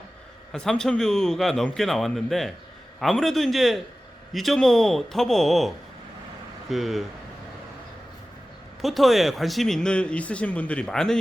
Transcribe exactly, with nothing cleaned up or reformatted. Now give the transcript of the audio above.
한 삼천 뷰가 넘게 나왔는데, 아무래도 이제 이 점 오 터보 그 포터에 관심이 있는, 있으신 분들이 많으니까.